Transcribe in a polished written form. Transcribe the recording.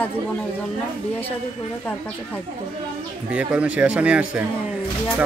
জীবনের জন্য বিয়ে শাদী করে তার কাছে থাকতে। বিয়ে করবেন সে আশা নিয়ে আসছেন? হ্যাঁ, বিয়ে।